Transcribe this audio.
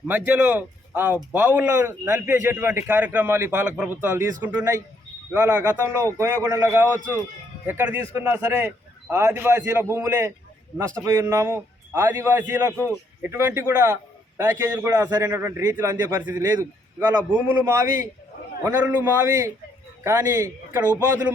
మధ్యలో ఆ బావుల్లో నలిపేసేటువంటి కార్యక్రమాలు ఈ పాలక ప్రభుత్వాలు తీసుకుంటున్నాయి. ఇవాళ గతంలో కోయగూడెంలో కావచ్చు, ఎక్కడ తీసుకున్నా సరే ఆదివాసీల భూములే నష్టపోయి ఉన్నాము. ఆదివాసీలకు ఎటువంటి కూడా ప్యాకేజీలు కూడా సరైనటువంటి రీతిలో అందే పరిస్థితి లేదు. ఇవాళ భూములు మావి, వనరులు మావి, కానీ ఇక్కడ ఉపాధులు.